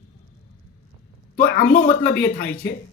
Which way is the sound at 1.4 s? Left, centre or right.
Left.